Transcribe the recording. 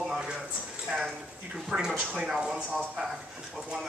Nuggets, and you can pretty much clean out one sauce pack with one.